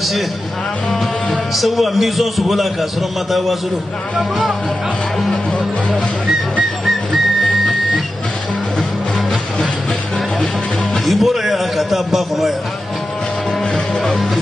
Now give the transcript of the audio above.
Ye Seguba n b'i sɔn sogo la k'a sɔrɔ n ma taa Wasolo. I bɔra yan ka taa ba kɔnɔ yan.